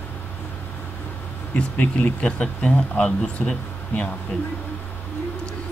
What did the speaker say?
इस पे क्लिक कर सकते हैं और दूसरे यहाँ पे।